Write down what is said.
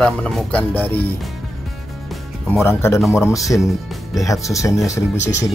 Menemukan dari nomor angka dan nomor mesin Daihatsu Xenia 1000 cc.